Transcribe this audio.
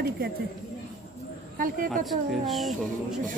তারিখ আছে কালকে কত? আজকে 16।